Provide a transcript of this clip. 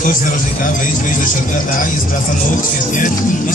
Chodź z narożnika, wyjdź, wyjdź do środka, tak, jest praca nóg, świetnie.